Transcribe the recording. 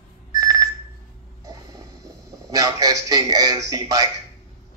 Now testing ANC mic.